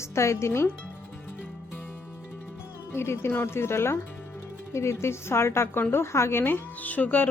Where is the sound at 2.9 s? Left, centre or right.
Left.